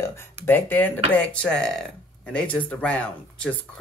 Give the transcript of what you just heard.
Back there in the back, child. And they just around, just